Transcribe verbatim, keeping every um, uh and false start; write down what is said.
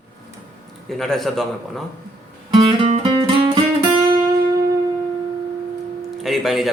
ဒီနောက်ထပ်ဆက်သွားမယ်ပေါ့နော်အဲ့ဒီပိုင်းလေး။